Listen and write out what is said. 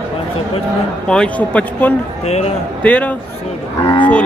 555 555 13 13 16।